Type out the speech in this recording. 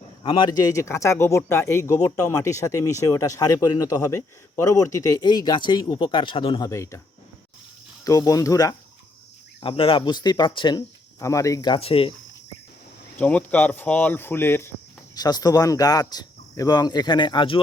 আমার যে এই যে কাঁচা গোবরটা, এই গোবরটাও মাটির সাথে মিশে ওটা সারে পরিণত হবে। পরবর্তীতে এই গাছেই উপকার সাধন হবে এটা। তো বন্ধুরা, আপনারা বুঝতেই পাচ্ছেন আমার এই গাছে চমৎকার ফল ফুলের স্বাস্থ্যবান গাছ এবং এখানে আজও।